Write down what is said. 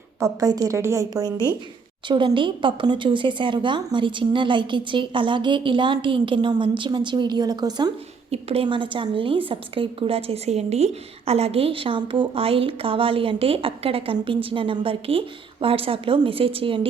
పప్పు అయితే రెడీ అయిపోయింది. చూడండి, పప్పును చూసేశారుగా. మరి చిన్న లైక్ ఇచ్చి అలాగే ఇలాంటి ఇంకెన్నో మంచి మంచి వీడియోల కోసం ఇప్పుడే మన ఛానల్ని సబ్స్క్రైబ్ కూడా చేసేయండి. అలాగే షాంపూ, ఆయిల్ కావాలి అంటే అక్కడ కనిపించిన నంబర్కి వాట్సాప్లో మెసేజ్ చేయండి.